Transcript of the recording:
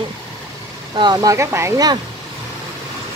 Rồi mời các bạn nha.